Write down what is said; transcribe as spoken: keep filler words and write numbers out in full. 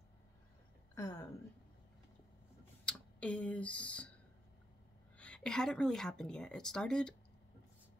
Um, is, it hadn't really happened yet. It started